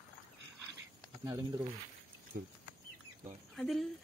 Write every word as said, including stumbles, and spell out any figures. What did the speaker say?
அதில்.